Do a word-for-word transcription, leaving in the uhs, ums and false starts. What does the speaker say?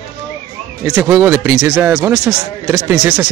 Este juego de princesas, bueno, estas tres princesas.